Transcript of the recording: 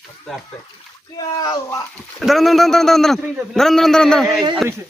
দাঁড়ান দাঁড়ান দাঁড়ান দাঁড়ান দাঁড়ান দাঁড়ান দাঁড়ান দাঁড়ান দাঁড়ান।